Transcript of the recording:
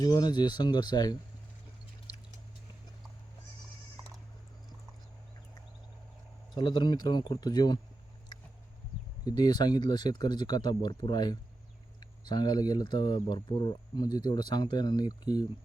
जीवनच हे संघर्ष आहे. चला तर मित्रांनो, करतो जेवण. किती सांगितलं, शेतकऱ्याची कथा भरपूर आहे. सांगायला गेलं तर भरपूर, म्हणजे तेवढं सांगता येणार नाही की.